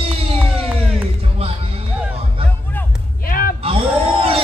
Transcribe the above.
จังหวะนี้ก่อนครับ เอา